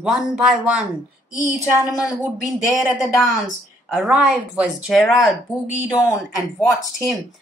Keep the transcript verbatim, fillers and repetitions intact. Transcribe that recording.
One by one, each animal who'd been there at the dance arrived was Gerald boogied on and watched him.